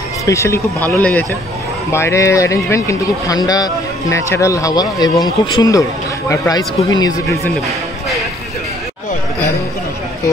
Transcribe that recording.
Specially খুব ভালো লেগেছে। বাইরে অ্যারেঞ্জমেন্ট কিন্তু খুব ঠান্ডা, ন্যাচারাল হাওয়া এবং খুব সুন্দর, আর প্রাইস খুবই রিজনেবল। তো।